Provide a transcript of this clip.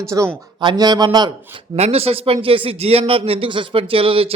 అన్యాయమన్నారు. నన్ను సస్పెండ్ చేసి జిఎన్ఆర్ని ఎందుకు సస్పెండ్ చేయలేదో.